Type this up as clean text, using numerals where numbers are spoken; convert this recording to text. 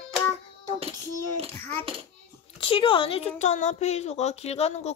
아빠 또 길 가. 치료 안 해줬잖아, 페이소가. 길 가는 거.